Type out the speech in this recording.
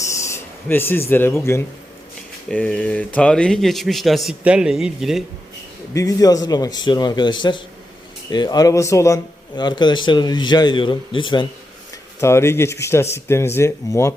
Ve sizlere bugün tarihi geçmiş lastiklerle ilgili bir video hazırlamak istiyorum arkadaşlar. Arabası olan arkadaşlara rica ediyorum. Lütfen tarihi geçmiş lastiklerinizi muhakkak